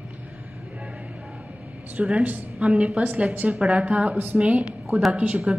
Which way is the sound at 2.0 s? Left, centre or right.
Right.